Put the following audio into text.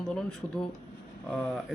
আন্দোলন শুধু।